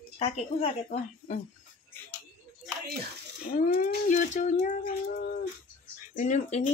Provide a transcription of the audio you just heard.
Kakiku sakit, wah. Lucunya kamu. Ini.